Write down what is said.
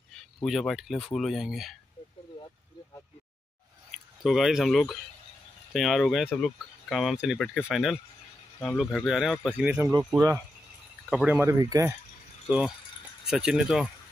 पूजा पाठ के लिए फूल हो जाएंगे। तो गाइस हम लोग तैयार हो गए हैं, सब लोग काम वाम से निपट के फाइनल। तो हम लोग घर पे आ रहे हैं और पसीने से हम लोग पूरा कपड़े हमारे भीग गए। तो सचिन ने तो।